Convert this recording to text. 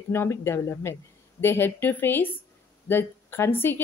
Economic development. They help to face the consequences.